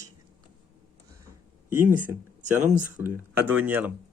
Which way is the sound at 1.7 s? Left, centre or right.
Centre.